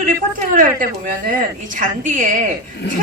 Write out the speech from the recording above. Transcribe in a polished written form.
퍼팅을 할 때 보면은 이 잔디에.